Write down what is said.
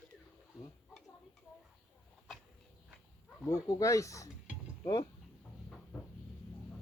Buko, guys. Oh.